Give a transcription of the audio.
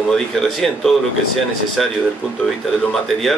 Como dije recién, todo lo que sea necesario desde el punto de vista de lo material.